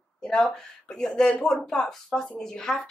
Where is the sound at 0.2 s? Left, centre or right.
Centre.